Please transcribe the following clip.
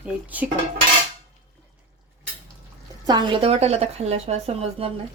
हे चिकन चांगलं तर वाटायला, आता खाल्ल्याशिवाय समजणार नाही.